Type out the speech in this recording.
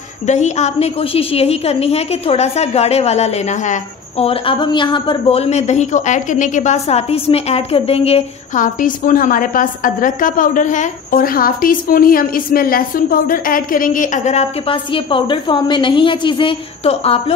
दही आपने कोशिश यही करनी है कि थोड़ा सा गाढ़े वाला लेना है। और अब हम यहाँ पर बोल में दही को ऐड करने के बाद साथ ही इसमें ऐड कर देंगे हाफ टी स्पून हमारे पास अदरक का पाउडर है और हाफ टी स्पून ही हम इसमें लहसुन पाउडर ऐड करेंगे। अगर आपके पास ये पाउडर फॉर्म में नहीं है चीज़ें तो आप लोग